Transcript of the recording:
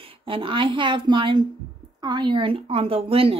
And I have my iron on the linen.